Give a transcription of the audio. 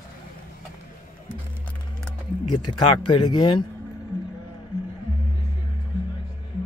Get the cockpit again.